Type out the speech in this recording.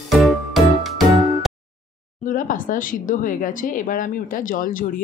বন্ধুরা, পাস্তা সিদ্ধ হয়ে গেছে। এবার আমি ওটা জল ঝরিয়ে